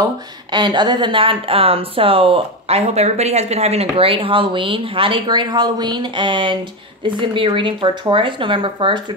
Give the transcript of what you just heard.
And other than that, so I hope everybody has been having a great Halloween, had a great Halloween, and this is going to be a reading for Taurus, November 1st through